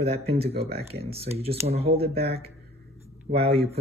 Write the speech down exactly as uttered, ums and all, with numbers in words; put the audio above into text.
For that pin to go back in. So you just wanna hold it back while you put